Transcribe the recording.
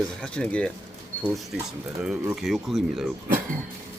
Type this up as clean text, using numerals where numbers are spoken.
사시는 게 좋을 수도 있습니다. 이렇게 요 크기입니다. 요 크기.